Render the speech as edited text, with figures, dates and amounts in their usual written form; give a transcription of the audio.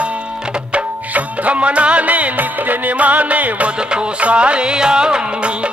शुद्ध मनाने नित्य नेमाने वदतो सारे आम्ही.